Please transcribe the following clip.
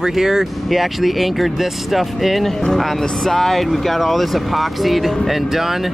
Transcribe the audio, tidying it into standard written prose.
Over here, he actually anchored this stuff in. On the side, we've got all this epoxied and done.